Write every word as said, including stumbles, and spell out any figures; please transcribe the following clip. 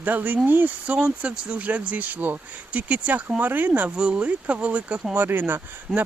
Вдалині сонце вже взійшло. Тільки ця хмарина, велика-велика хмарина.